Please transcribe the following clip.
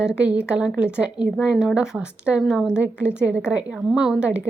இருக்க ஈக்கெல்லாம் கிழிச்சேன். இதுதான் என்னோடய ஃபஸ்ட் டைம் நான் வந்து கிழிச்சு எடுக்கிறேன். அம்மா வந்து அடிக்கடி.